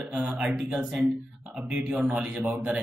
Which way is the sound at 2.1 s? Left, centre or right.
Centre.